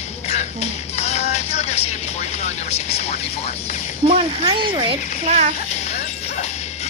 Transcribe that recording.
I feel like I've seen it before, even though I've never seen the sport before. 100 plus.